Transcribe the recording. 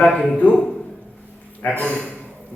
কিন্তু এখন।